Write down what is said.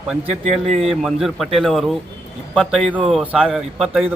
ಪಂಚಾಯತಿಯಲ್ಲಿ ಮಂಜೂರ್ ಪಟೇಲ್ ಅವರು 25.